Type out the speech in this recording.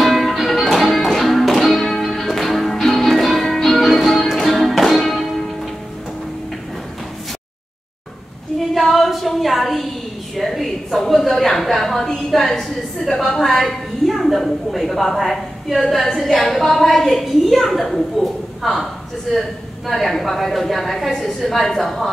今天教匈牙利旋律，总共只有两段哈。第一段是4个八拍一样的舞步，每个八拍；第二段是2个八拍也一样的舞步，哈，就是那2个八拍都一样。来，开始是慢走哈。